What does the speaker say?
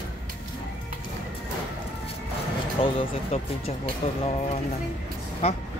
Todos estos pinches fotos lo andan. ¿Ah?